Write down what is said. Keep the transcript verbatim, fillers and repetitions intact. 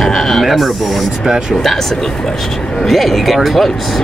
Ah, memorable and special? That's a good question. Yeah, you get close.